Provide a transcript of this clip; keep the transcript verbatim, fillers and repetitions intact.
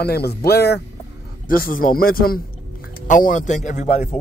My name is Blair. This is Momentum. I want to thank everybody for